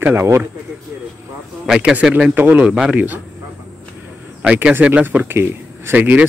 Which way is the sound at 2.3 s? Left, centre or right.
Right.